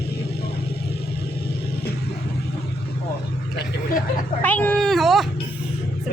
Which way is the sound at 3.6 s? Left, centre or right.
Left.